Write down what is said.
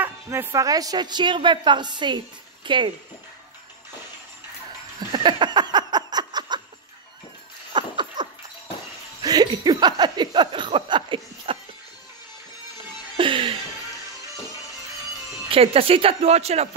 מפרשת שיר בפרסית, כן. אמא, אני לא יכולה איתה. כן, תעשי את התנועות של.